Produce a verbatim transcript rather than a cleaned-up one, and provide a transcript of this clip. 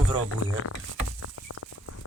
W rogu, nie?